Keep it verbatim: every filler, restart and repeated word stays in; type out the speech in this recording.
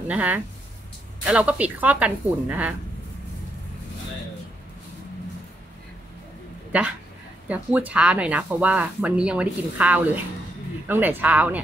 นะคะ แล้วเราก็ปิดครอบกันฝุ่นนะคะ จะจะพูดช้าหน่อยนะ เพราะว่าวันนี้ยังไม่ได้กินข้าวเลย ตั้งแต่เช้าเนี่ย